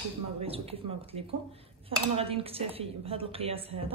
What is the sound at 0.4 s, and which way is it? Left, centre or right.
A woman's voice, centre.